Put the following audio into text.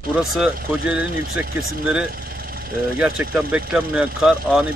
Burası Kocaeli'nin yüksek kesimleri, gerçekten beklenmeyen kar ani.